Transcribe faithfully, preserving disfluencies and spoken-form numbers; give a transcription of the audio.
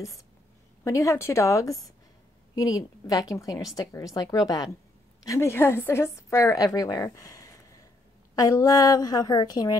When you have two dogs, you need vacuum cleaner stickers, like real bad, because there's fur everywhere. I love how Hurricane Randy